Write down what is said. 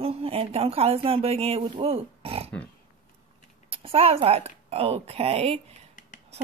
And don't call this number again with woo. So I was like, okay. So